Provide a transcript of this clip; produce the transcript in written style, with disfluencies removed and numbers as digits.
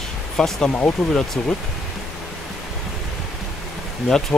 Fast am Auto wieder zurück. Mir hat